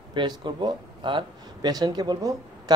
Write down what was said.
Press করব আর পেশেন্টকে বলবো।